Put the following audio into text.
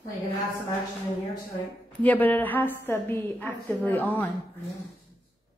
Well, you're gonna have some action in here tonight. Yeah, but it has to be actively on. I know.